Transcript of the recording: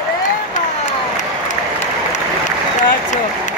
Chacho.